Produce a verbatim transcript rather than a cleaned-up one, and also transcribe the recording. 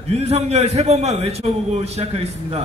윤석열 세 번만 외쳐보고 시작하겠습니다.